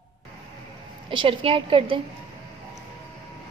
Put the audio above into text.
अशरफियाँ add कर दें।